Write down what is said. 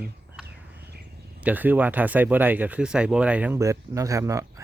ก็คือว่าถ้าใส่บ่ได้ก็คือใส่บ่ได้ทั้งเบิดเนาะครับเนาะ